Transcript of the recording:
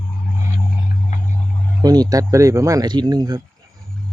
พวกนี้ตัดไปได้ประมาณอาทิตย์หนึ่งครับ